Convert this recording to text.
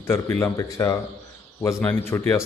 इतर पिल्लांपेक्षा वजनाने छोटी.